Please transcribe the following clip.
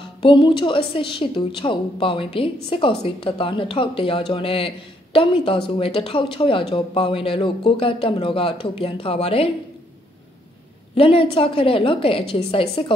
ဗိုလ်မှူးချုပ်အဆင့်ရှိသူ6ဦးပါဝင်ပြီး စစ်ကောင်စီတပ်သား2100ကျော်နဲ့ တပ်မိသားစုဝင်1600ကျော်ပါဝင်တယ်လို့ ကိုးကန့်တပ်မတော်ကထုတ်ပြန်ထားပါတယ်။ လက်နက်ချခဲ့တဲ့ လောက်ကိုင်အခြေစိုက်စစ်ကော